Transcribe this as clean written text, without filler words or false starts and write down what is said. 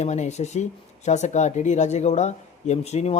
ಮನೆ ಶಶಿ, ಶಾಸಕ TD Rajegowda, M Srinivas.